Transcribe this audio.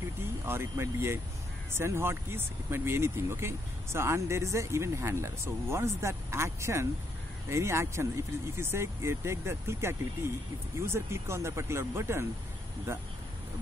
Activity, or it might be a send hotkeys, it might be anything. Okay, so and there is a event handler. So once that action, any action, if you say take the click activity, if user click on that particular button, the